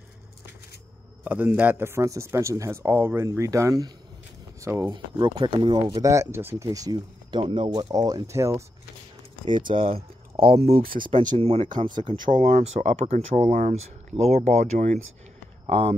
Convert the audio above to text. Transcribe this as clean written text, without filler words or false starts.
Other than that, the front suspension has all been redone. So real quick, I'm gonna go over that just in case you don't know what all entails. It's all Moog suspension when it comes to control arms, so upper control arms, lower ball joints.